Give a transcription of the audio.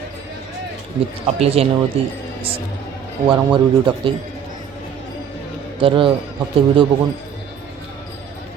मी आपल्या चॅनलवरती वारंवार व्हिडिओ टाकतो आहे, तर फक्त व्हिडिओ बघून.